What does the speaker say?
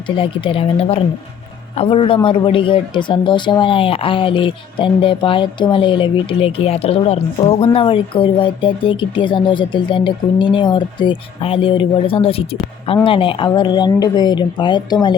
ത്തിലാക്കി തരാമെന്ന് പറഞ്ഞു. അവളുടെ മറുപടി കേട്ട് സന്തോഷവാനായ ആലി തന്റെ പായത്തുമലയിലെ വീട്ടിലേക്ക് യാത്ര തുടർന്നു. പോകുന്ന വഴിക്ക് ഒരു വയറ്റാറ്റിയെ കിട്ടിയ സന്തോഷത്തിൽ തന്റെ കുഞ്ഞിനെ ഓർത്ത് ആലി ഒരുപാട് സന്തോഷിച്ചു. അങ്ങനെ അവർ രണ്ടുപേരും പായത്തുമല.